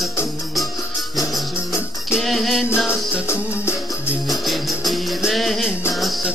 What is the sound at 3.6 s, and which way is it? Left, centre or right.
Music, left.